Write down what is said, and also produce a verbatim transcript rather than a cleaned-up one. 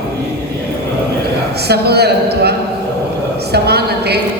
ಸಹೋದರತ್ವ, ಸಮಾನತೆ.